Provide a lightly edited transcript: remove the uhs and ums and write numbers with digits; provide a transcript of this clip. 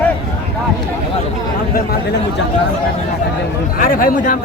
আরে ভাই, মুই দাম।